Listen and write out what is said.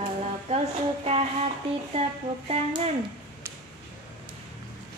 Kalau kau suka hati tepuk tangan.